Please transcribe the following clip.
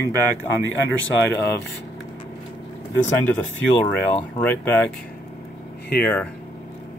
Back on the underside of this end of the fuel rail, right back here.